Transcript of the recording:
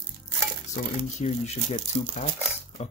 So in here you should get two packs.